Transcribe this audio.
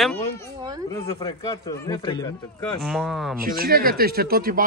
Unt, brânză frecată, nefrecată, caș. Mamă. Și cine gătește? Tot Iban?